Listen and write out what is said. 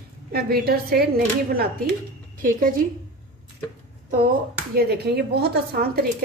मैं बीटर से नहीं बनाती, ठीक है जी। तो ये देखें, ये बहुत आसान तरीके।